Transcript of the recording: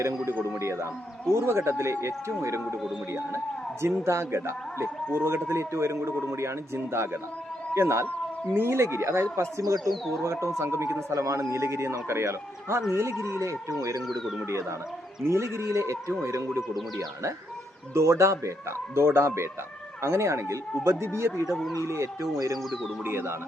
ഉയരം കൂടി കൊടുമുടി ഏതാണ്? പൂർവ്വഘട്ടത്തിലെ ഏറ്റവും ഉയരം കൂടി കൊടുമുടിയാണ് ജിന്ദാഗഡ അല്ലെ? പൂർവ്വഘട്ടത്തിലെ ഏറ്റവും ഉയരം കൂടി കൊടുമുടിയാണ് ജിന്ദാഗഡ. എന്നാൽ നീലഗിരി, അതായത് പശ്ചിമഘട്ടവും പൂർവ്വഘട്ടവും സംഗമിക്കുന്ന സ്ഥലമാണ് നീലഗിരി എന്ന് നമുക്കറിയാലോ. ആ നീലഗിരിയിലെ ഏറ്റവും ഉയരം കൂടി കൊടുമുടി ഏതാണ്? നീലഗിരിയിലെ ഏറ്റവും ഉയരം കൂടിയ കൊടുമുടിയാണ് ദോഡാബേട്ട. ദോഡാബേട്ട. അങ്ങനെയാണെങ്കിൽ ഉപദ്വീപീയ പീഠഭൂമിയിലെ ഏറ്റവും ഉയരം കൂടിയ കൊടുമുടി ഏതാണ്?